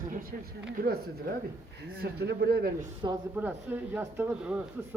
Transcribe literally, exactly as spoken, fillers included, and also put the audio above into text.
Burasıdır abi. Sırtını buraya vermiş. Sazı burası, yastığıdır. Orası.